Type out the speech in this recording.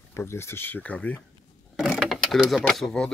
Pewnie jesteście ciekawi. Tyle zapasu wody.